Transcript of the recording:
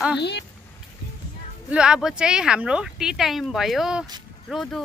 लु अब चाहिँ हाम्रो टी टाइम भयो। रोदु।